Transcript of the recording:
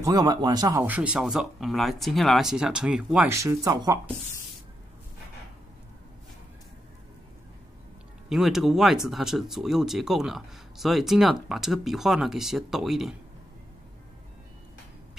朋友们，晚上好，我是小泽，我们今天来写一下成语"外师造化"。因为这个"外"字它是左右结构呢，所以尽量把这个笔画呢给写陡一点。